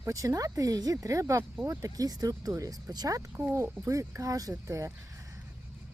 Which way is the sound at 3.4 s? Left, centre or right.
Right.